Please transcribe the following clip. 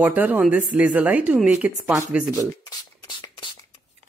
Water on this laser light to make its path visible.